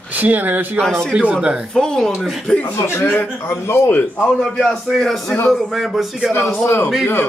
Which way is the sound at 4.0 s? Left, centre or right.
Left.